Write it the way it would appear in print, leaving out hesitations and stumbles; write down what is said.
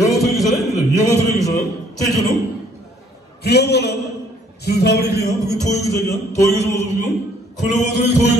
Yeb o'tiringizlar endi, yeb o'tiringizlar. Tekinu. Kuyov bola, sizni tabriklayman. Bugun to'yingiz ekan. To'yingiz bo'lsin bugun. Kulib o'tiring, to'yingiz.